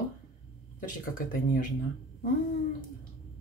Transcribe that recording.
Смотрите, как это нежно.